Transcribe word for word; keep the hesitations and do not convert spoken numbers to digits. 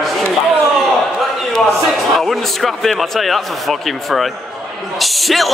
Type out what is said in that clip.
I wouldn't scrap him, I'll tell you that for fucking free. Shit.